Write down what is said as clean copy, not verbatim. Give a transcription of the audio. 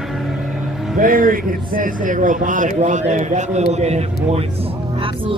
Very consistent robotic run there. Definitely will get him points. Absolutely.